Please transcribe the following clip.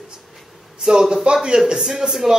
So the fact that you have a single